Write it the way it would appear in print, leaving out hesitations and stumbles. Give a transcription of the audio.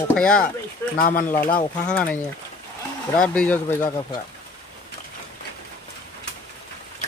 अखाया नामान लाला, अखा हानायनि बिराद दै जाजोब्बाय जायगाफ्रा।